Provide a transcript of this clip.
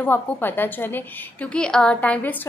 वो आपको पता चले, क्योंकि टाइम वेस्ट।